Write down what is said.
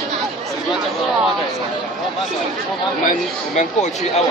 我们过去啊。